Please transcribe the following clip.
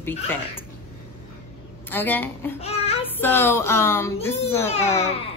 Be fat. Okay? So, this is a